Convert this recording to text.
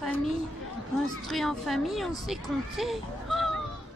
Famille, instruit en famille, on sait compter.